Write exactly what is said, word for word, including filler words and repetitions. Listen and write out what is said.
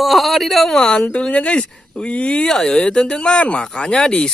Wadidaw, mantulnya guys. Wih, ayo, ayo teman-teman, makanya di